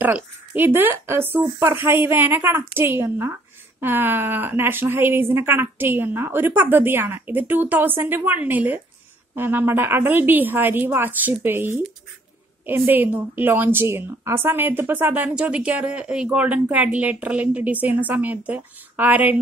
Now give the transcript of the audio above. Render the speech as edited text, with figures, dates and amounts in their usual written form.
ഇത് super ഹൈവേനെ connect ചെയ്യുന്ന, national ഹൈവേസിനെ connect ചെയ്യുന്ന ഒരു പദ്ധതിയാണ്. ഇത് 2001 നമ്മുടെ അടൽ ബിഹാരി വാജ്പേയി എന്ത് ചെയ്യുന്നു? ലോഞ്ച് ചെയ്യുന്നു. ആ സമയത്ത് ഇപ്പൊ സാധാരണ ചോദിക്കാറ്, ഈ golden quadrilateral introduce ചെയ്യുന്ന സമയത്ത് ആരായിരുന്നു?